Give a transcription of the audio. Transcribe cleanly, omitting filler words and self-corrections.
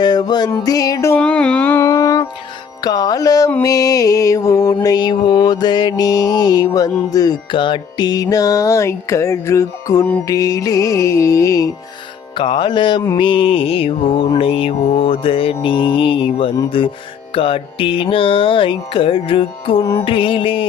வந்திடும் காலமே உனை ஓத நீ வந்து காட்டினாய் கழுக்குன்றிலே. காலமே உனை ஓத நீ வந்து காட்டினாய் கழுக்குன்றிலே.